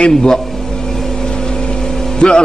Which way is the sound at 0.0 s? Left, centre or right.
Centre.